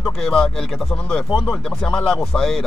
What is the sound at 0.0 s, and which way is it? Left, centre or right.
A man's voice, centre.